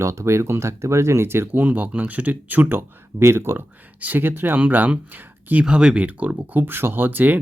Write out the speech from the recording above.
অথবা এরকম থাকতে পারে যে নিচের কোন ভগ্নাংশটি ছোট বের করো। সেক্ষেত্রে আমরা কিভাবে বের করব? খুব সহজে।